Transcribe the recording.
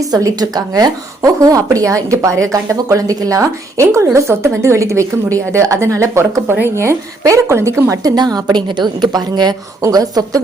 சொல்லிட்டு இருக்காங்க. ஓஹோ அப்படியா, இங்க பாரு, கண்டவ குழந்தைக்கெல்லாம் எங்களோட சொத்தை வந்து எழுதி வைக்க முடியாது, அதனால பிறக்க போற என் பேர குழந்தைக்கு மட்டும்தான் அப்படின்னதும், இங்க பாருங்க உங்க சொத்து.